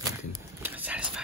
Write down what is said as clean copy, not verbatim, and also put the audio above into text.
Satisfying.